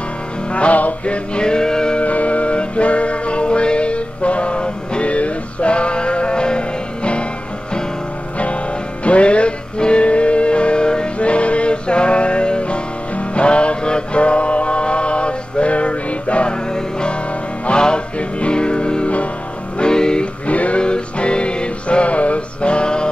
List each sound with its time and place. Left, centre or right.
0.5 s music: left
1.4 s music: left
2.0 s music: left
9.0 s music: left
11.1 s music: left
17.6 s music: left
20.4 s music: left
20.8 s music: left